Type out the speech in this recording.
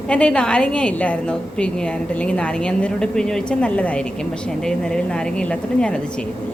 എന്റെ ഈ നാരങ്ങ ഇല്ലായിരുന്നു പിഴിഞ്ഞായിട്ട്, അല്ലെങ്കിൽ നാരങ്ങ നീരോട് പിഴിഞ്ഞൊഴിച്ചാൽ നല്ലതായിരിക്കും. പക്ഷേ എന്റെ കയ്യിൽ നിലവിൽ നാരങ്ങ ഇല്ലാത്തതുകൊണ്ട് ഞാനത് ചെയ്യുന്നില്ല.